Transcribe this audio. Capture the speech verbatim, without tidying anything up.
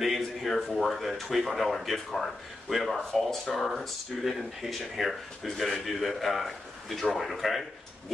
Names in here for the twenty-five dollar gift card. We have our all-star student and patient here who's gonna do the, uh, the drawing, okay?